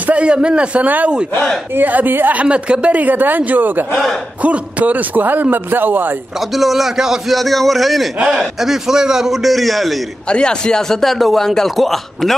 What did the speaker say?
Iyo Mina Sanaawi iyo Abiy Axmedka berigadaan jooga kurtoor isku hal mabda' waayo. War Cabdulla, wallah kaa cafiyo, adigaan war hayne, Abii fudaydaaba u dheeriyahaa la yidhi. Aryaa siyaasaddaa dhowaangal ku ah.